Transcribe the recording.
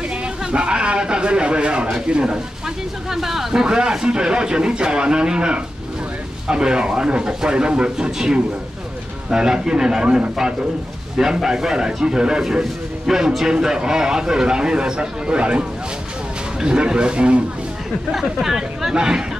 来啊，大哥你也要来，紧来。黄金树看包。不可啊，鸡腿肉卷你食完了你啊？啊袂哦，按呢无怪拢无出手啦。来啦，紧来来200多，200块来鸡腿肉卷，用煎的哦，啊，阁有人彼个啥，好来，是咧调甜。来。